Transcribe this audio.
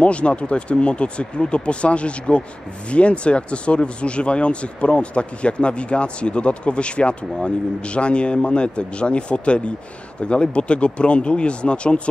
Można tutaj w tym motocyklu doposażyć go w więcej akcesoriów zużywających prąd, takich jak nawigację, dodatkowe światła, nie wiem, grzanie manetek, grzanie foteli i tak dalej, bo tego prądu jest znacząco